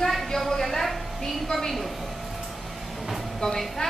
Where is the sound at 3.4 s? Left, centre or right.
Left.